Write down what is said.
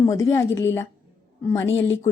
ಮದುವೆ ಆಗಿರಲಿಲ್ಲ. ಮನೆಯಲ್ಲಿ.